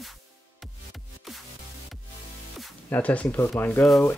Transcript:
Now testing Pokemon Go,